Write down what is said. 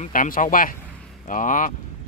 863. Đó.